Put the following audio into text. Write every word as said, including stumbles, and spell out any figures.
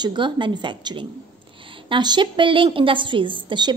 Sugar manufacturing. Now, shipbuilding industries. The ship